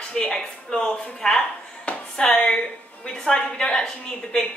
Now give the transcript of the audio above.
Actually explore Phuket. So we decided we don't actually need the big